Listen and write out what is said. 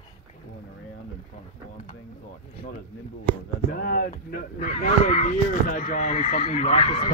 Crawling around and trying to find things, like not as nimble or as agile. No, nowhere near as agile as something like a